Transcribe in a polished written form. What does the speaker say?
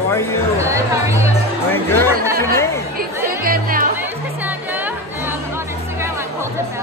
How are you? Good, how are you? Doing good. What's your name? He's too good now. My name is Cassandra, and on Instagram I'm Colton.